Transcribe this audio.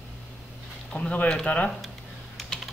검색어에 따라.